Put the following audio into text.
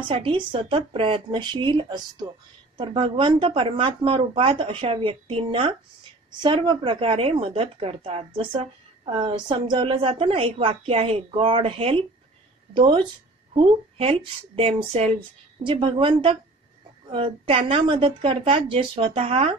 साठी सतत प्रयत्नशील असतो. तर भगवंत परमात्मा रूपात अशा व्यक्तींना सर्व प्रकारे मदत करतात. जसं समजवलं जातं ना, एक वाक्य आहे, "God help those who helps themselves", म्हणजे भगवंत त्यांना मदत करतात जे स्वतः.